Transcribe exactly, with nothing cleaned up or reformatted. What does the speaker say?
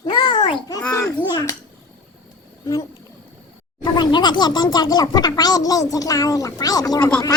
નો હોય. ભગવાન ભેગા થયા, ત્રણ ચાર કિલો ફોટા પાય જ લઈ, જેટલા આવે એટલા પાય જ લેવા. બધા.